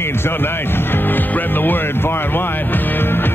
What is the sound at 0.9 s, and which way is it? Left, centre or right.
Speech, left.